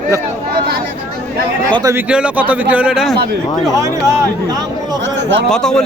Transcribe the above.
কত বিক্রি হলো? কত বিক্রি হলো এটা? কত?